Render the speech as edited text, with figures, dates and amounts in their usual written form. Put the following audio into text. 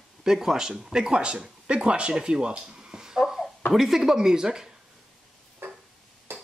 Big question. Big question. Big question, if you will. Okay. What do you think about music?